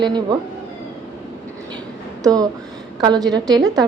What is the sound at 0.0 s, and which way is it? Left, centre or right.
Speech, centre.